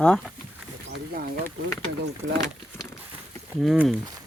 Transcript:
हा. पाडीच्या अंगावर तोच त्यांचा उचला.